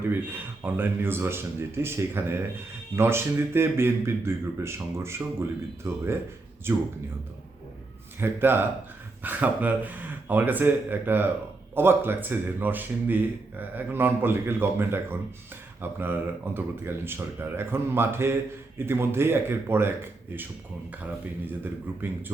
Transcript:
টিভির online news version যেটি, সেইখানে নরসিংদীতে বিএনপির দুই গ্রুপের সংঘর্ষ, গুলিবিদ্ধ হয়ে যুবক নিহত। একটা আপনার আমার কাছে একটা অবাক লাগছে যে নরসিংদী একটা non political government, এখন আপনার অন্তর্বর্তীকালীন সরকার, এখন মাঠে ইতিমধ্যেই একের পর এক এইসব খুন খারাপই, নিজেদের গ্রুপিং।